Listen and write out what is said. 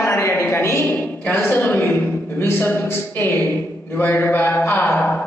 या ठिकाणी कॅन्सल होईल. V suffix A divided by R.